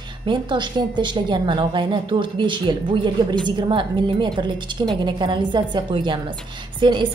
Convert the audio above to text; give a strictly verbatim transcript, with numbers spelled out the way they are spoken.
Men Toshkentda ishlaganman, og'ayni, to'rt besh yil. Bu yerga bir yuz yigirma millimetrlik kichkinagina kanalizatsiya qo'yganmiz. Sen esa.